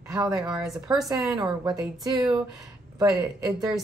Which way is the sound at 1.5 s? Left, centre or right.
Centre.